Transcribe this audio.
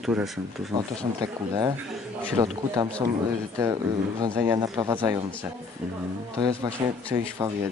Które są? Tu są. O, to są te kule. W środku tam są te urządzenia naprowadzające. To jest właśnie część V1.